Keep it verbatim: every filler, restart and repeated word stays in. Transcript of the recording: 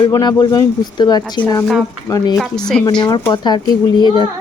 বলবো না বলবো আমি বুঝতে পারছি না, আমি মানে মানে আমার কথা আর কি গুলিয়ে যাচ্ছে।